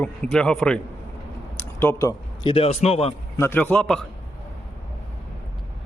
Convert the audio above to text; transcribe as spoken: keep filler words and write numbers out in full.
Для гофри. Тобто іде основа на трьох лапах.